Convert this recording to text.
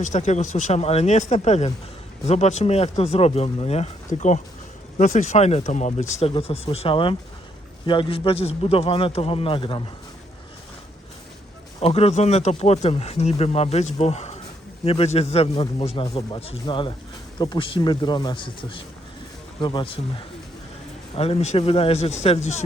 Coś takiego słyszałem, ale nie jestem pewien. Zobaczymy, jak to zrobią, no nie? Tylko dosyć fajne to ma być, z tego co słyszałem. Jak już będzie zbudowane, to wam nagram. Ogrodzone to płotem niby ma być, bo nie będzie z zewnątrz można zobaczyć, no ale to puścimy drona czy coś. Zobaczymy. Ale mi się wydaje, że 40